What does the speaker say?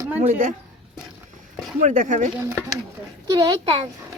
মুড়ি দে, মুড়ি দেখাবে। কি রে এটা?